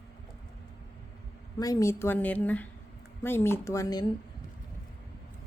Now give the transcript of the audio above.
ไม่มีตัวเน้นนะ ไม่มีตัวเน้น